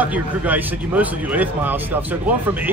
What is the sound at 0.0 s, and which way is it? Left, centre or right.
Speech, centre.